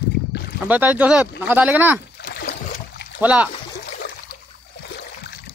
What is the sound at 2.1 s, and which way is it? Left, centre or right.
Splash, left.